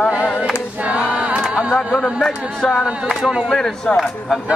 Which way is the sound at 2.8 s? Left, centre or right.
Centre.